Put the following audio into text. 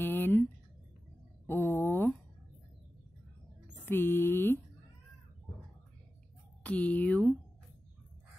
N O P Q.